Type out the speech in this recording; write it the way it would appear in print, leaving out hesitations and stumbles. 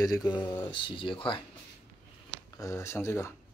这个洗洁块，像这个。